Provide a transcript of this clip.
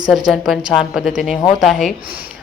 विसर्जन पण छान पद्धतीने होत आहे.